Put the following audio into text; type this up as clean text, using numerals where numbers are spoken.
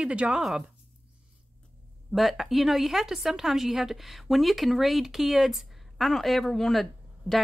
The job. But, you know, you have to, sometimes you have to, when you can read kids, I don't ever want to